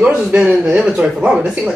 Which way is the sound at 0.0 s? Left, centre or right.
Centre.